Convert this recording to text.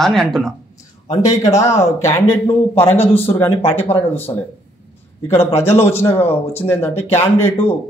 అని అంటున్నా. అంటే ఇక్కడ క్యాండిడేట్ను పరంగా చూస్తారు కానీ పార్టీ పరంగా చూస్తలేరు. ఇక్కడ ప్రజల్లో వచ్చింది ఏంటంటే క్యాండిడేటు.